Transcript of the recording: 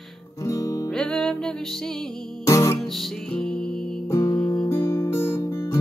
River I've never seen the sea.